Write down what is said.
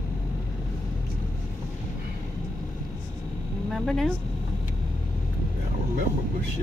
Remember now? I remember, but shit.